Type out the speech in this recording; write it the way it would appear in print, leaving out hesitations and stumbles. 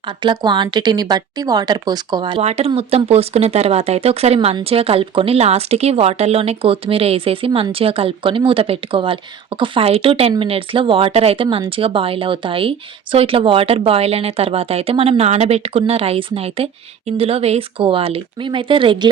అట్లా క్వాంటిటీని బట్టి వాటర్ పోసుకోవాలి. వాటర్ మొత్తం పోసుకున్న తర్వాత అయితే ఒకసారి మంచిగా కలుపుకొని లాస్ట్కి వాటర్లోనే కొత్తిమీర వేసేసి మంచిగా కలుపుకొని మూత పెట్టుకోవాలి. ఒక 5 to 10 మినిట్స్లో వాటర్ అయితే మంచిగా బాయిల్ అవుతాయి. సో ఇట్లా వాటర్ బాయిల్ అయిన తర్వాత అయితే మనం నానబెట్టుకున్న రైస్ని అయితే ఇందులో వేసుకోవాలి. మేమైతే.